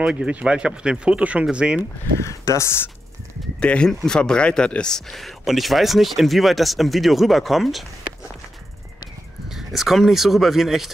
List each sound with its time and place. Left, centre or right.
0.0 s speech: centre
2.1 s speech: left
3.5 s speech: centre
9.5 s speech: centre